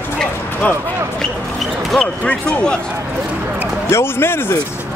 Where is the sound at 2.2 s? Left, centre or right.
Centre.